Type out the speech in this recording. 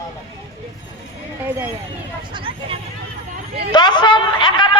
দশম একাদশ।